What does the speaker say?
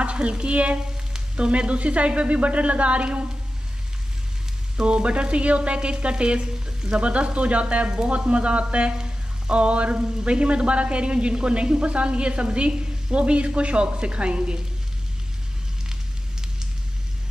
हल्की है तो मैं दूसरी साइड पे भी बटर लगा रही हूँ। तो बटर से ये होता है कि इसका टेस्ट ज़बरदस्त हो जाता है, बहुत मज़ा आता है। और वही मैं दोबारा कह रही हूँ, जिनको नहीं पसंद ये सब्ज़ी वो भी इसको शौक़ से खाएंगे।